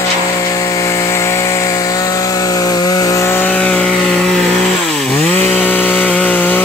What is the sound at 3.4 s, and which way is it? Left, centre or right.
Chainsaw, centre.